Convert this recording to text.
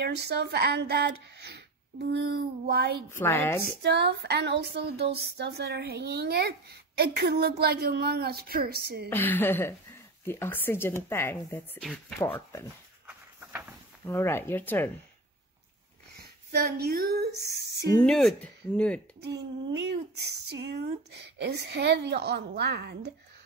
Stuff and that blue, white, flag red stuff, and also those stuff that are hanging it, it could look like Among Us person. The oxygen tank, that's important. All right, your turn. The new suit. Nude. The nude suit is heavy on land.